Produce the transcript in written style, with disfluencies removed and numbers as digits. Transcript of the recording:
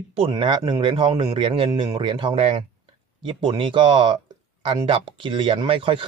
ญี่ปุ่นนะฮะ1เหรียญทอง1เหรียญเงิน1เหรียญทองแดง ญี่ปุ่นนี่ก็อันดับกี่เหรียญไม่ค่อย